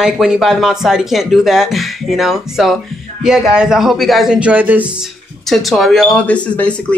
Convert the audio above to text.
Like when you buy them outside, you can't do that, you know? So yeah, guys, I hope you guys enjoyed this tutorial. This is basically